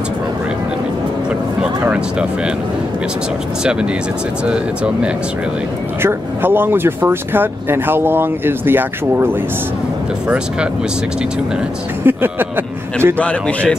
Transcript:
Appropriate, and then we put more current stuff in. We have some songs from the 70s. It's a mix, really. Sure. How long was your first cut, and how long is the actual release? The first cut was 62 minutes. And we brought it, we shaved